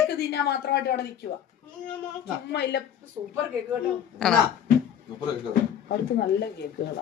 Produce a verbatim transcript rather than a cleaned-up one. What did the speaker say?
Cake തിന്നാൻ മാത്രമായിട്ട് അവിടെ നിൽക്കുക. ചുമ്മാ ഇല്ല, സൂപ്പർ കേക്ക് കേട്ടോ. ആണോ? അടുത്ത് നല്ല കേക്കുകളാ.